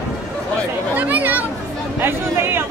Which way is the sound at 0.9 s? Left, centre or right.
Right.